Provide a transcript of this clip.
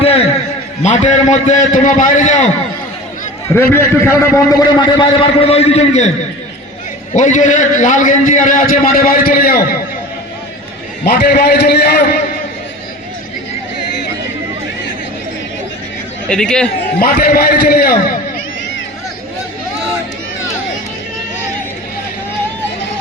মাঠের মধ্যে তোমরা বাইরে যাও। রেফারি একটু খেলাটা বন্ধ করে মাঠের বাইরে বার করে দাও ওই দুজনকে। ওই যে লাল গেঞ্জি আরে আছে, মাঠের বাইরে চলে যাও, মাঠের বাইরে চলে যাও। এদিকে মাঠের বাইরে চলে যাও।